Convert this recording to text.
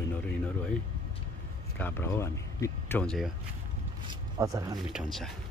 यिनीहरू है काभ्रा हो। हामी मिठो हुन्छ यो अचार खानु मिठो हुन्छ।